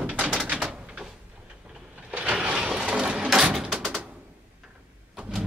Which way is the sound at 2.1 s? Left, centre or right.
Centre.